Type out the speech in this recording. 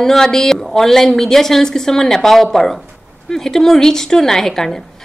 আদি online media channels কিছুমান নেপাব পাৰোঁ। সেইটো মোৰ ৰিচটো নাই সেইকাৰণে।